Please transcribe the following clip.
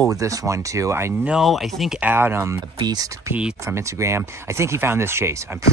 This one too. I know, I think Adam Beast Pete from Instagram, I think he found this chase. I'm